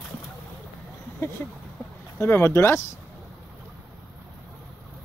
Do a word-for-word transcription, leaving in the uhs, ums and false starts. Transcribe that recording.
Ano ba, madulas?